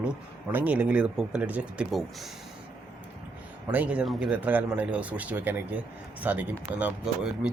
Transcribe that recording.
ഉണങ്ങിയില്ലെങ്കിൽ ഇത് പൂപ്പലടിച്ച് കുത്തിപ്പോവും. ഉണങ്ങിക്കഴിഞ്ഞാൽ നമുക്കിത് എത്ര കാലം വേണമെങ്കിലും അത് സൂക്ഷിച്ച് വെക്കാനൊക്കെ സാധിക്കും. നമുക്ക് ഒരുമിച്ച്.